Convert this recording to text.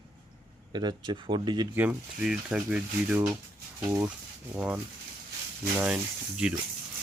এটা হচ্ছে 4 digit game, 3 থাকবে 04190।